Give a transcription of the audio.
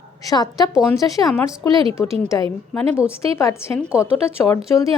7:50-এ আমার স্কুলে reporting time, মানে বুঝতেই পারছেন কতটা চটজলদি।